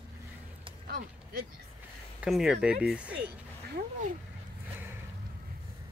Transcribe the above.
Oh my goodness. Come here, babies. See.